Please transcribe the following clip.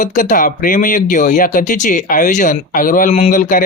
कथा प्रेमयज्ञ या कथेचे आयोजन अग्रवाल मंगल कार्यालय.